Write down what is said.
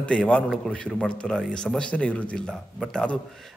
ಯಾವಾಗ ನೋಡ್ಕೊಳ್ಳೋಕೆ ಶುರು ಮಾಡ್ತಾರೋ ಈ ಸಮಸ್ಯೆನೇ ಇರುವುದಿಲ್ಲ. ಬಟ್ ಅದು.